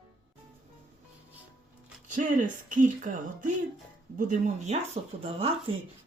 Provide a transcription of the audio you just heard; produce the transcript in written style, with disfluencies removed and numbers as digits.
Через кілька годин будемо м'ясо подавати.